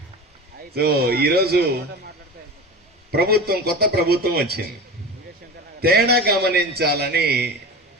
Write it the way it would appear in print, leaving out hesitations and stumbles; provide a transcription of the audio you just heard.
So ఈరోజు ప్రభుత్వం, కొత్త ప్రభుత్వం వచ్చింది. తేడా గమనించాలని.